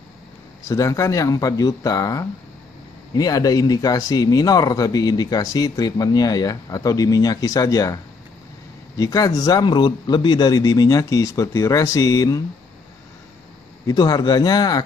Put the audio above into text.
Sedangkan yang 4 juta ini ada indikasi minor, tapi indikasi treatmentnya ya, atau diminyaki saja. Jika zamrud lebih dari diminyaki seperti resin, itu harganya